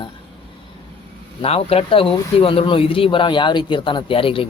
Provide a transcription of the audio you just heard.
ನಾವು ಕರೆಕ್ಟಾಗಿ ಹೋಗ್ತೀವಿ ಅಂದ್ರೂ ಇದ್ರಿ ಬರೋ ಯಾವ ರೀತಿ ಇರ್ತಾನಂತ ಯಾರಿಗೆ.